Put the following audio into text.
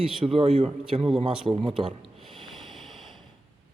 І сюдою тягнуло масло в мотор.